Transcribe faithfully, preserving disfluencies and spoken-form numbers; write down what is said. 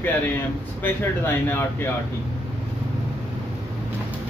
प्यारे हैं, special design है आठ के आठ ही।